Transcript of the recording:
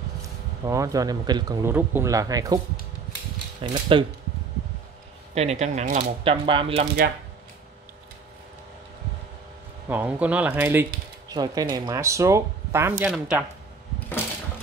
Đó, cho anh em một cây cần lure rút L 2 khúc 2,4 m. Cây này cân nặng là 135 g. Ngọn của nó là 2 ly. Rồi cây này mã số 8 giá 500.